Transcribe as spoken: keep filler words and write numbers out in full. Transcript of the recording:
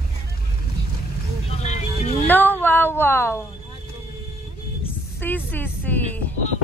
No wow wow. C C C.